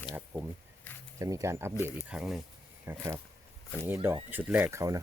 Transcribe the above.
นะครับผม จะมีการอัปเดตอีกครั้งหนึ่งนะครับอันนี้ดอกชุดแรกเขานะ